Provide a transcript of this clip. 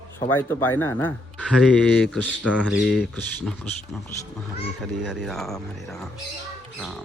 সবাই তো পায় না, না? হরে কৃষ্ণ হরে কৃষ্ণ কৃষ্ণ কৃষ্ণ হরে হরে, হরে রাম হরে রাম রাম।